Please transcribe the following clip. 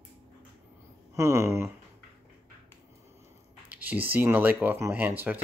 She's seen the Lego off my hand, so I have to